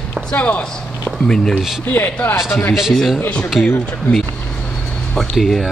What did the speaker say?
Szevasz! Men stiliseret og geometrisk. Og det er.